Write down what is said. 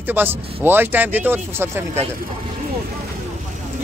तो बस watch time देते और सब्सक्राइब नहीं करते।